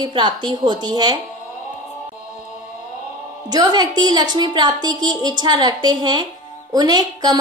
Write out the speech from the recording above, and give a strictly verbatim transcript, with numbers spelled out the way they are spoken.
प्राप्ति होती है। जो व्यक्ति लक्ष्मी प्राप्ति की इच्छा रखते हैं उन्हें कमल।